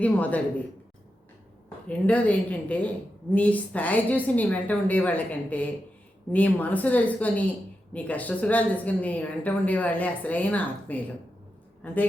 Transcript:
ఇది మొదటిది. రెండోది ఏంటంటే, నీ స్థాయి చూసి నీ వెంట ఉండేవాళ్ళకంటే నీ మనసు తెలుసుకొని, నీ కష్టసుఖాలు తెలుసుకొని నీ వెంట ఉండేవాళ్ళే అసలైన ఆత్మీయులు. అంతే.